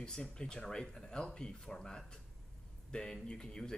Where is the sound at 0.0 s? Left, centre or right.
Centre.